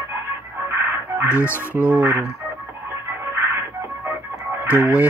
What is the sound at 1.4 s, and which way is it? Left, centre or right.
Speech, left.